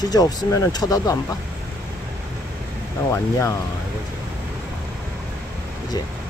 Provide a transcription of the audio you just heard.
치즈 없으면은 쳐다도 안 봐. 나 왔냐 이거지. 그지?